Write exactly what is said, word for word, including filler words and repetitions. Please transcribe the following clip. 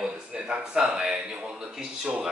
をですね、たくさん、えー、日本の吉祥画。